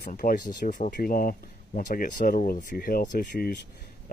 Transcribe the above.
Different places here for too long. Once I get settled with a few health issues,